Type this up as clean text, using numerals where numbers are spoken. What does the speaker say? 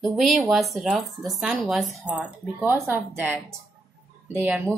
The way was rough, the sun was hot. Because of that, they are moving.